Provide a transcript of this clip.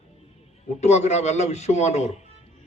ಹುಟ್ಟುವಾಗ ನಾವೆಲ್ಲ ವಿಶ್ವಮಾನವರು.